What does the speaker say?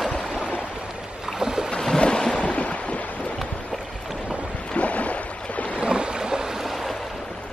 (no speech)